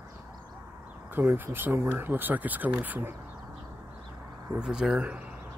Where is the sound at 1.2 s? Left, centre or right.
Right.